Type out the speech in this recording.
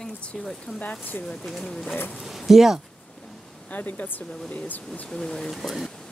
To like come back to at the end of the day. Yeah. I think that stability is really, really important.